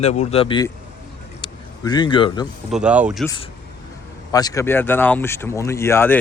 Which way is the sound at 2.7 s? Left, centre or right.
Centre.